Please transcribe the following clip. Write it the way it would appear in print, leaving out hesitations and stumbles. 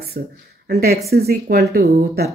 అంటే x is equal to 30.